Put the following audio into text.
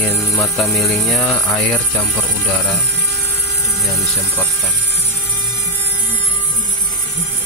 Mata milingnya air campur udara yang disemprotkan.